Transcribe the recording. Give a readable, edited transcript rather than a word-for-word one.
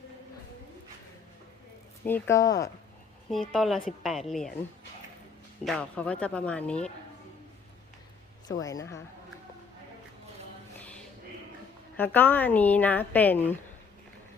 นี่ก็ นี่ต้นละ18เหรียญ ดอกเขาก็จะประมาณนี้ สวยนะคะ แล้วก็อันนี้นะเป็น